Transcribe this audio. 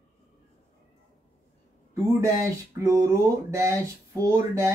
2 dash chloro dash 4 dash.